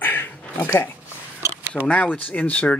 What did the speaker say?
Okay, so now it's inserted.